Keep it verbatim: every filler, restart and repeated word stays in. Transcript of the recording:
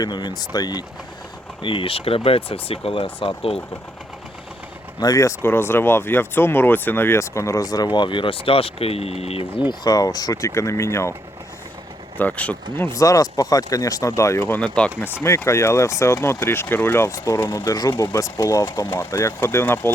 Він стоїть. І шкребеться всі колеса, а толку. Навіску розривав. Я в цьому році навіску не розривав і розтяжки, і вуха, що тільки не міняв. Так що, ну, зараз пахать, звісно, да, його не так не смикає, але все одно трішки руля в сторону держу, бо без полуавтомата. Як ходив на.